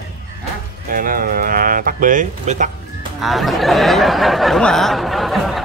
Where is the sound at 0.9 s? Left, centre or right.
Right.